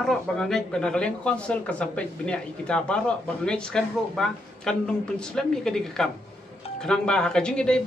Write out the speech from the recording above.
Baroh ba nga ngeit ba na ka liang ka council kan sa peit bniah ïa kita baroh, ba nga ngeit skhem ruh ba kan ym pynslem ïa kane ka kam. Khnang ba ha ka jingïadei.